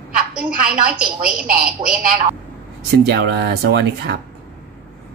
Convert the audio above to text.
Học tiếng Thái nói chuyện với mẹ của em đang nói. Xin chào là Sawadee Khap.